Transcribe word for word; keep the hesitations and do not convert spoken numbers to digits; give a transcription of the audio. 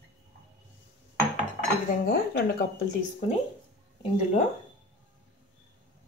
ఈ విధంగా రెండు కప్పులు తీసుకుని ఇందులో